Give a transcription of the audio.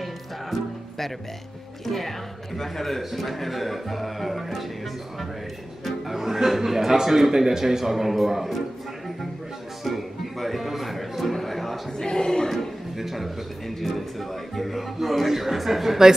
Better bet. Yeah. If I had a chainsaw, right? I would. Yeah, how soon do you think that chainsaw gonna go out? Soon, but it don't matter. Like, I'll actually take it apart and then try to put the engine into, like, you know, like.